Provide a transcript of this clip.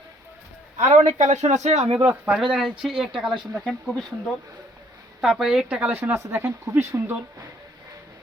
আরও অনেক কালেকশন আছে, আমি এগুলো বাইরে দেখা দিচ্ছি। এই একটা কালেকশন দেখেন, খুবই সুন্দর। তারপরে এই একটা কালেকশন আছে দেখেন, খুবই সুন্দর।